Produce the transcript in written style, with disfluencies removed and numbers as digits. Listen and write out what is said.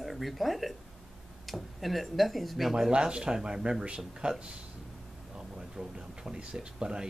Replanted. And nothing's being Now, my last time I remember some cuts when I drove down 26, but I